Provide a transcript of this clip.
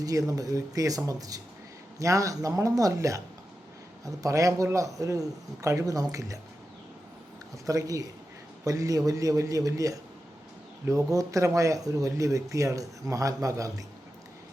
എന്ന വ്യക്തിയെ സംബന്ധിച്ച് നമ്മളൊന്നും അല്ല, അത് പറയാൻ പോലുള്ള ഒരു കഴിവ് നമുക്കില്ല. അത്രയ്ക്ക് വലിയ വലിയ വലിയ വലിയ ലോകോത്തരമായ ഒരു വലിയ വ്യക്തിയാണ് മഹാത്മാഗാന്ധി.